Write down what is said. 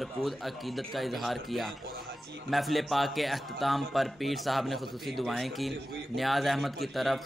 भरपूर अकीदत का इजहार किया। महफ़िल पाक के अख्ताम पर पीर साहब ने खुसूसी दुआएँ की। नियाज़ अहमद की तरफ।